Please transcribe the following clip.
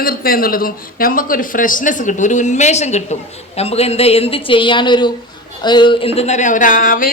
നിർത്തുക എന്നുള്ളതും നമുക്കൊരു ഫ്രഷ്നെസ് കിട്ടും, ഒരു ഉന്മേഷം കിട്ടും. നമുക്ക് എന്ത് ചെയ്യാനൊരു എന്തെന്ന് പറയുക, ഒരു.